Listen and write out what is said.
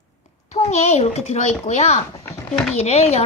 통에 이렇게 들어있고요. 여기를